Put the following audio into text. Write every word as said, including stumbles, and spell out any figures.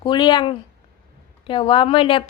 กูเลี้ยง แต่ว่าไม่ได้